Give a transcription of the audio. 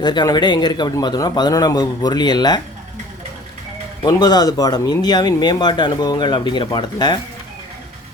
இதற்கான விடை எங்கே இருக்குது அப்படின்னு பார்த்தோம்னா 11ஆம் வகுப்பு பொருளியலில் 9வது பாடம் இந்தியாவின் மேம்பாட்டு அனுபவங்கள் அப்படிங்கிற பாடத்தில்.